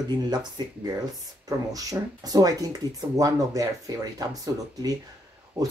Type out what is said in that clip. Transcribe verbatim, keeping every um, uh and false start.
In Lovesick Girls promotion. So I think it's one of their favorite, absolutely.